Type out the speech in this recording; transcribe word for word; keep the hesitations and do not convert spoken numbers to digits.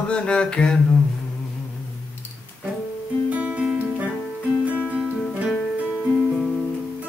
না কেন?